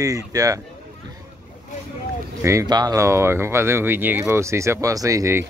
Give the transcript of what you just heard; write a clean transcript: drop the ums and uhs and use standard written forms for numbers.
Eita. Vem pra loja. Vamos fazer um vidinho aqui pra vocês, só pra vocês verem.